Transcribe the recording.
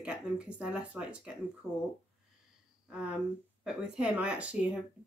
Get them because they're less likely to get them caught. But with him, I actually have